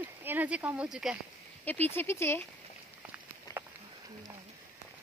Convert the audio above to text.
Energy कम हो चुका है। ये पीछे पीछे।